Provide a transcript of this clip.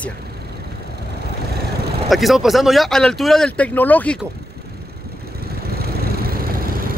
Aquí estamos pasando ya a la altura del Tecnológico.